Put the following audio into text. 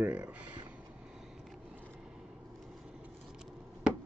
Griff.